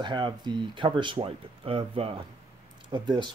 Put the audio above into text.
Have the cover swipe of this.